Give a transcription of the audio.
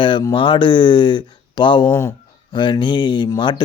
மாடு பாவம், நீ மாட்டு.